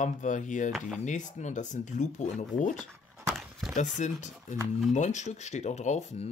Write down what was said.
Haben wir hier die nächsten und das sind Lupo in Rot. Das sind 9 Stück, steht auch drauf.